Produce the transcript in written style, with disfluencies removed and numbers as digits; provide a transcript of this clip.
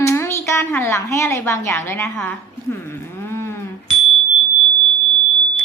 มีการหันหลังให้อะไรบางอย่างด้วยนะคะ